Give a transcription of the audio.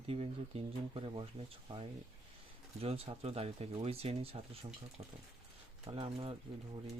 বেঞ্চে তিনজন করে বসলে 6 জন ছাত্র দাঁড়িয়ে থাকে, ওই শ্রেণীর ছাত্র সংখ্যা কত? তাহলে আমরা যদি ধরি।